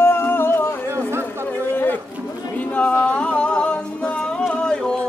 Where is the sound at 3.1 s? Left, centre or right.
Centre.